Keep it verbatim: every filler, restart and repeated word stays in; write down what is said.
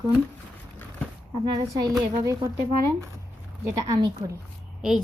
আপনারা চাইলে এভাবেই করতে পারেন, যেটা আমি করি। এই।